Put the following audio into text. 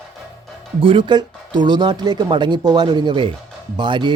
ഗുരുക്കൾ തുളുനാട്ടിലേക്ക് മടങ്ങിപ്പോവാനൊരുങ്ങവേ ഭാര്യയെ.